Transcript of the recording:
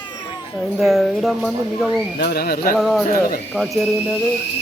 இந்த இடம் வந்து மிகவும் அழகாக காட்சி தருகின்றது.